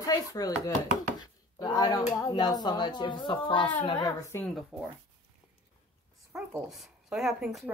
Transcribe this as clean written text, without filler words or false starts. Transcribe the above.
It tastes really good, but I don't know so much if it's a frosting I've ever seen before. Sprinkles. So we have pink sprinkles.